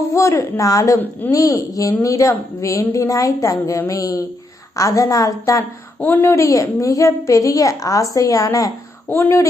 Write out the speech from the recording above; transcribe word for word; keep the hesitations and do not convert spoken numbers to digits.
ஒவ்வொரு நாளும் நீ என்னிடம் வேண்டினாய் தங்கமே. அதனால்தான் உன்னுடைய மிக பெரிய ஆசையான உன்னுடைய